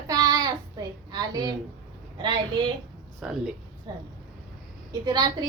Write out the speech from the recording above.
काय असतंय, आले राहिले चालले. चल. किती रात्री.